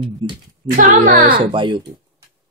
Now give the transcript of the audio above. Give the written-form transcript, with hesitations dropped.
Digo eso para YouTube.